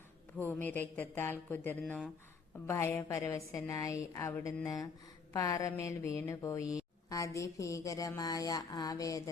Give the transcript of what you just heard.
ഭൂമി രക്തത്താൽ കുതിർന്നു. ഭയപരവശനായി അവിടുന്ന് പാറമേൽ വീണുപോയി. അതിഭീകരമായ ആ വേദന.